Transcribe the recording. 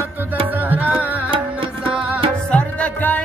د زهرا نظر. سر د.